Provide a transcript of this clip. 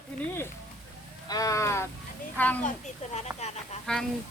ทีนี้ ทาง ติดสถานการณ์นะคะ ทาง